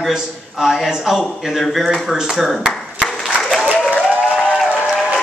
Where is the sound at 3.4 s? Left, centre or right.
Centre.